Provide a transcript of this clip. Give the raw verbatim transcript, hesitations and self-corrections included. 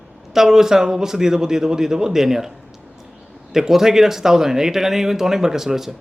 তারপর ওই স্যার ও বলছে দিয়ে দেবো দিয়ে দেবো দিয়ে দেবো, দিয়ে আর তো কোথায় গিয়ে রাখছে তাও জানি না। এই টাকা নিয়ে কিন্তু অনেকবার কেস রয়েছে।